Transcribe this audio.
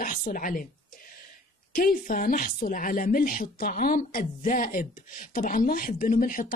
أحصل عليه. كيف نحصل على ملح الطعام الذائب؟ طبعا لاحظ بأنه ملح الطعام.